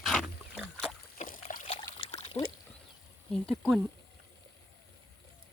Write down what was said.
อุ๊ย เห็นแต่ก้น